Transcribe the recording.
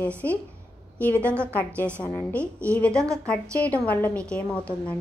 చేసి ఈ విధంగా కట్ చేశానండి. ఈ విధంగా కట్ చేయడం వల్ల మీకు ఏమవుతుందంటే